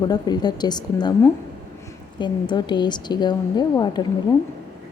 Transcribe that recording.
కూడా ఫిల్టర్ చేసుకుందాము. ఎంతో టేస్టీగా ఉండే వాటర్ మిలన్.